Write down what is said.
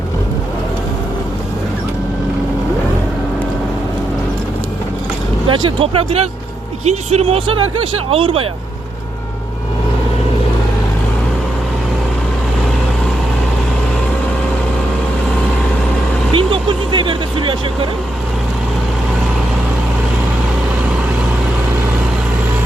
Gerçi toprak biraz ikinci sürüm olsa da arkadaşlar ağır bayağı. 1900 devirde sürüyor aşağı yukarı.